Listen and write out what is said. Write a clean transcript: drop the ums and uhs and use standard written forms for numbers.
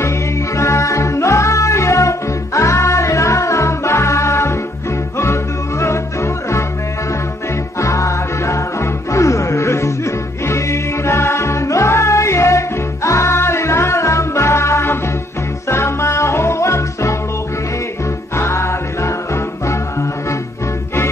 Inanoyo alilalambam, hutu-hutu rame-rame alilalambam. Inanoye alilalambam, sama hoak solohe alilalambam.